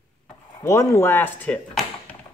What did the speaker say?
One last tip.